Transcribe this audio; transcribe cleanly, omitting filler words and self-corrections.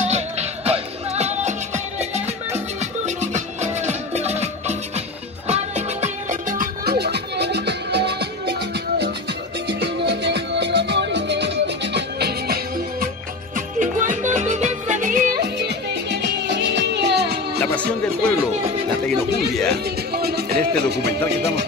La pasión del pueblo, la tecnocumbia, en este documental que estamos